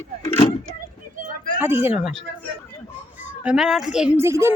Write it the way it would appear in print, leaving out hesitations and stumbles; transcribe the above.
Hadi gidelim Ömer. Ömer, artık evimize gidelim.